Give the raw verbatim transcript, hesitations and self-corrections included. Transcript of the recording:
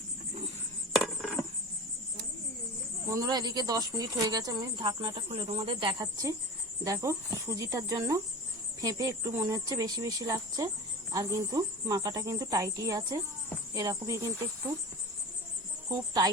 বন্ধুরা, এদিকে দশ মিনিট হয়ে গেছে, আমি ঢাকনাটা খুলে তোমাদের দেখাচ্ছি। দেখো, সুজিটার জন্য ফেঁপে একটু মনে হচ্ছে বেশি বেশি লাগছে, আর কিন্তু মাখাটা কিন্তু টাইটই আছে। এরকমই কিন্তু একটু খুব টাইট।